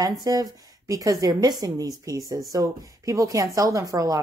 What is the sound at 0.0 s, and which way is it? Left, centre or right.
A woman's voice, right.